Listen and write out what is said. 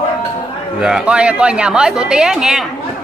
Dạ. Coi nhà mới của tía nghe.